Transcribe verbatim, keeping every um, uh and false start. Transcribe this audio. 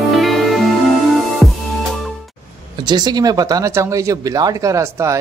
जैसे कि मैं बताना चाहूँगा, ये जो बिलाट का रास्ता है।